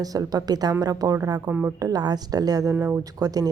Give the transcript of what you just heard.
ಸ್ವಲ್ಪ ಪೀತಾಂಬರ ಪೌಡ್ರ್ ಹಾಕೊಂಬಿಟ್ಟು ಲಾಸ್ಟಲ್ಲಿ ಅದನ್ನು ಉಜ್ಕೋತೀನಿ.